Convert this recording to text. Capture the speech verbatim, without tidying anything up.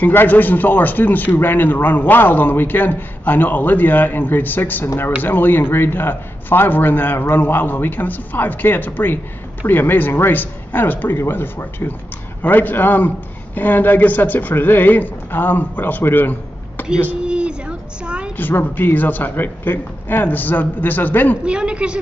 Congratulations to all our students who ran in the Run Wild on the weekend. I know Olivia in grade six, and there was Emily in grade uh, five were in the Run Wild on the weekend. It's a five K. It's a pretty, pretty amazing race, and it was pretty good weather for it too. All right, um, and I guess that's it for today. Um, what else are we doing? Peas outside. Just remember, peas outside, right? Okay. And this is a, this has been Leona Christopher.